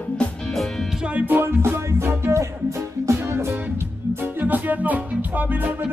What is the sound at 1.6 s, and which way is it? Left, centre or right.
Music, right.